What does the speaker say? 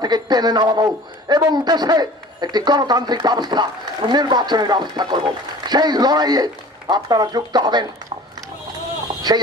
থেকে টেনে নামাবো এবং দেশে একটি গণতান্ত্রিক ব্যবস্থা, নির্বাচনের ব্যবস্থা করব। সেই লড়াইয়ে আপনারা যুক্ত হবেন। সেই।